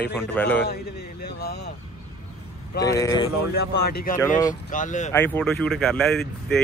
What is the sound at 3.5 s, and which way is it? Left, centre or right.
Speech, left.